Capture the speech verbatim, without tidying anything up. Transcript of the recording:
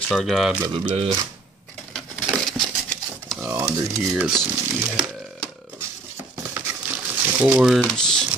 Star Guy, blah, blah, blah. Uh, under here, let's see, we have the boards.